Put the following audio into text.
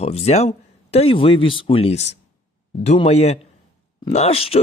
Взяв та й вивіз у ліс. Думає, нащо